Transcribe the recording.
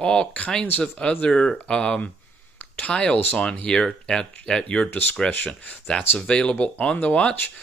All kinds of other tiles on here at your discretion. That's available on the watch.